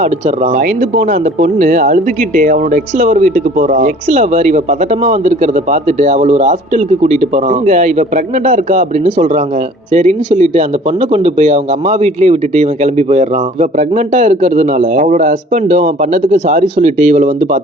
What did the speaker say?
அடிச்சிடறான். பயந்து போன அந்த பொண்ணு அழுதுகிட்டே அவனோட எக்ஸ் லவர் வீட்டுக்கு போறான். எக்ஸ் லவர் இவ பதட்டமா வந்திருக்கிறத பார்த்துட்டு அவள் ஒரு ஹாஸ்பிட்டலுக்கு கூட்டிட்டு போறான். அங்க இவ பிரெக்னண்டா இருக்கா அப்படின்னு சொல்றாங்க. சரின்னு சொல்லிட்டு அந்த பொண்ணை கொண்டு போய் அவங்க அம்மா வீட்லயே விட்டுட்டு இவன் கிளம்பி போயிடுறான். இவ பிரெக்னண்டா இருக்கிறதுனால அவளோட ஹஸ்பண்டும் அவன் பண்ணதுக்கு சாரி சொல்லிட்டு இவளை வந்து.